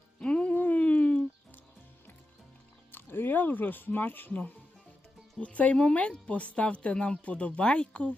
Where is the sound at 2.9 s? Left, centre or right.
Left.